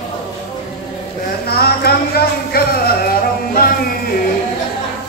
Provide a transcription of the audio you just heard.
Na kang gang ke rong nang.